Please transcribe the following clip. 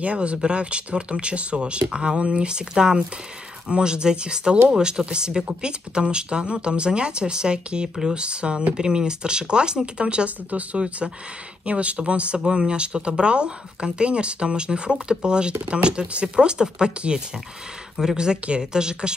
Я его забираю в четвертом часу, а он не всегда может зайти в столовую, что-то себе купить, потому что, ну, там занятия всякие, плюс на перемене старшеклассники там часто тусуются. И вот чтобы он с собой у меня что-то брал в контейнер, сюда можно и фрукты положить, потому что если просто в пакете, в рюкзаке, это же кошмар.